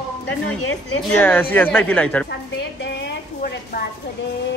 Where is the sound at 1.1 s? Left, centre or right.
Centre.